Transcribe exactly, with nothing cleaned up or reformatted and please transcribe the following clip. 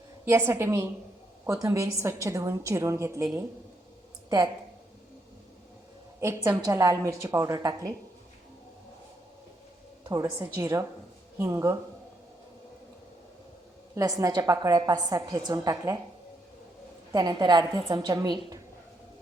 यासाठी मी कोथिंबीर स्वच्छ धुवून चिरून घेतलेली. त्यात एक चमचा लाल मिरची पावडर टाकली, थोडंसं जिरं, हिंग, लसणाच्या पाकळ्या पाच सात ठेचून टाकल्या. त्यानंतर अर्ध्या चमचा मीठ.